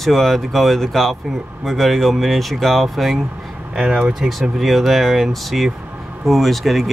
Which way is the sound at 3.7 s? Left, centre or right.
Centre.